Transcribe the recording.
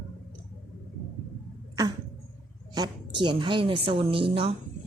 อ่ะ แอดเขียนให้ในโซนนี้เนาะ